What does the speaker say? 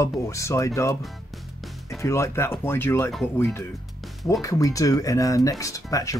Or psydub? If you like that, why do you like what we do? What can we do in our next batch of